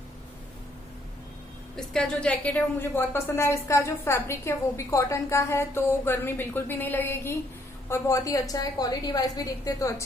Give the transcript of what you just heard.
इसका जो जैकेट है वो मुझे बहुत पसंद आया। इसका जो फैब्रिक है वो भी कॉटन का है, तो गर्मी बिल्कुल भी नहीं लगेगी और बहुत ही अच्छा है। क्वालिटी वाइज भी देखते तो अच्छा।